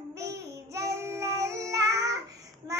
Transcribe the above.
रब्बी जल्लल्लाह।